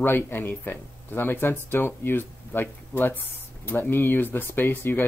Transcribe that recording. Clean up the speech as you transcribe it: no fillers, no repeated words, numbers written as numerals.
Write anything. Does that make sense? Don't use, like, let me use the space. You guys.